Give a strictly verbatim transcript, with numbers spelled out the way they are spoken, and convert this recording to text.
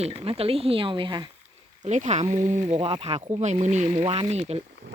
มันก็เลยเหี่ยวไหมค่ะ ก็เลยถามหมูหมูบอกว่าเอาผ้าคลุมไว้มื้อนี้มื้อวานนี่ก็